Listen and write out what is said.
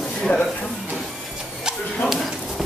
Yeah, that's coming.